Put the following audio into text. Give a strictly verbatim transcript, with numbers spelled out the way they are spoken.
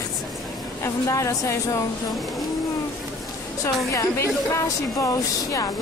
En vandaar dat zij zo, zo, zo ja, een beetje quasi boos, ja.